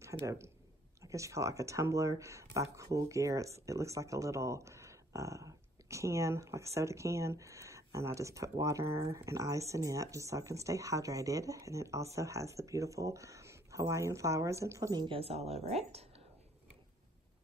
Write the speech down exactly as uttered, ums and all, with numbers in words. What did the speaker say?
kind of, I guess you call it like a tumbler by Cool Gear. It's, it looks like a little uh, can, like a soda can. And I just put water and ice in it just so I can stay hydrated. And it also has the beautiful Hawaiian flowers and flamingos all over it.